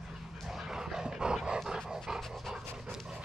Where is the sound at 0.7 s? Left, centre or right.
Centre.